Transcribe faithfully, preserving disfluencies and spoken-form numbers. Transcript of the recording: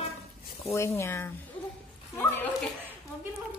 Kuenya. Mungkin.